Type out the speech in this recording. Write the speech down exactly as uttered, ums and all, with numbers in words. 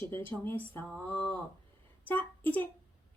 을 정했어. 자, 이제.